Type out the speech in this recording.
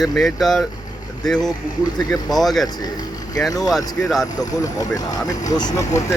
মেয়েটার দেহ পুকুর থেকে পাওয়া গেছে, কেন আজকে রাত দখল হবে না? আমি প্রশ্ন করতে